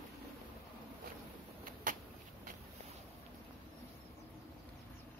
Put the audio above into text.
(no speech)